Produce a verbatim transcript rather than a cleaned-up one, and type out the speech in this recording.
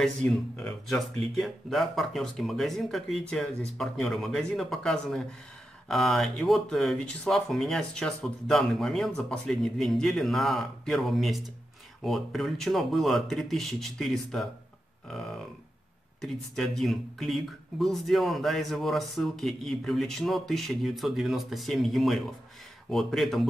Магазин в JustClick, да, партнерский магазин, как видите, здесь партнеры магазина показаны. И вот Вячеслав у меня сейчас вот в данный момент за последние две недели на первом месте. Вот, привлечено было три тысячи четыреста тридцать один клик был сделан, да, из его рассылки, и привлечено тысяча девятьсот девяносто семь e-mail. Вот, при этом